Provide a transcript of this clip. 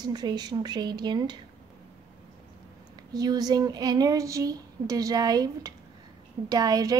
Concentration gradient using energy derived directly.